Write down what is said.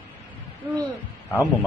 Me. ஆமாம்மா.